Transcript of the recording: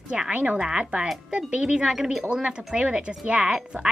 Yeah, I know that, but the baby's not gonna be old enough to play with it just yet, so I